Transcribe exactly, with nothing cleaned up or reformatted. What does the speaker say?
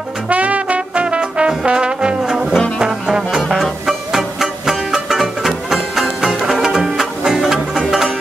(no speech)